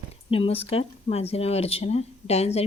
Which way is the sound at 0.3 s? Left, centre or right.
Left.